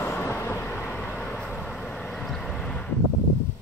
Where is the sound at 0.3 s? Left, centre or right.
Left.